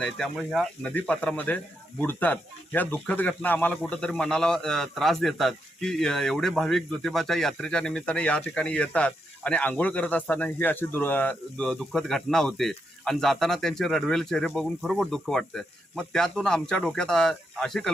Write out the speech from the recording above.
नाही, त्यामुळे ह्या नदीपात्रामध्ये बुडतात. ह्या दुःखद घटना आम्हाला कुठंतरी मनाला त्रास देतात की एवढे भाविक ज्योतिबाच्या यात्रेच्या निमित्ताने या ठिकाणी येतात आणि आंघोळ करत असताना ही अशी दुःखद घटना होते आणि जाताना त्यांचे रडवेल चेहरे बघून खरोखर दुःख वाटतंय. मग त्यातून आमच्या डोक्यात अशी कल्पना.